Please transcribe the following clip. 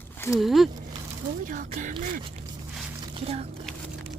โอ้ยดอกงามมาก กี่ดอก